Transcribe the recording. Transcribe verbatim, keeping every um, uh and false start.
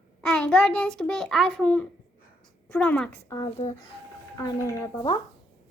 Yani gördüğünüz gibi iPhone Pro Max aldı annem ve babam.